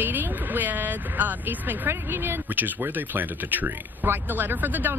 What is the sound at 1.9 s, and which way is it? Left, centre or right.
Speech, right.